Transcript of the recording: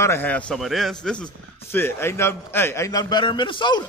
Gotta have some of this. This is sit. Ain't nothing. Hey, ain't nothing better in Minnesota.